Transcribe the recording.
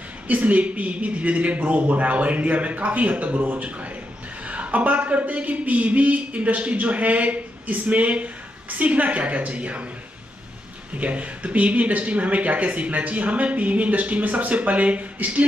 इसलिए पीईबी धीरे धीरे ग्रो हो रहा है और इंडिया में काफ़ी हद तक ग्रो हो चुका है। अब बात करते हैं कि पीईबी इंडस्ट्री जो है इसमें सीखना क्या क्या चाहिए हमें, ठीक है। तो पीईबी इंडस्ट्री में हमें क्या क्या सीखना चाहिए? हमें पीईबी इंडस्ट्री में सबसे पहले स्टील